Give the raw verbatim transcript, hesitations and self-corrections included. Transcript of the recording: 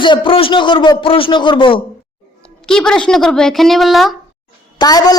প্রশ্ন করব, প্রশ্ন করব। কি প্রশ্ন করবো এখানে বলো। তাই বলে।